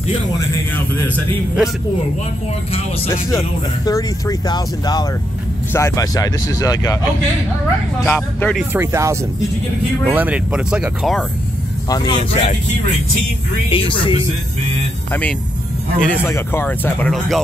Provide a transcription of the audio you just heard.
You're gonna want to hang out for this. I need one more Kawasaki This is a $33,000 side by side. This is like a okay, all right. Well, top 33,000. Did you get a key ring? Limited, but it's like a car on the inside. Grab your key ring. Team Green, AC. You represent, man. I mean, it is like a car inside, but it'll go.